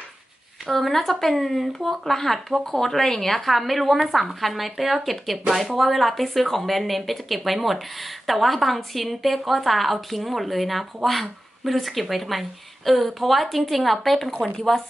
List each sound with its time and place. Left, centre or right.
0.7 s speech: centre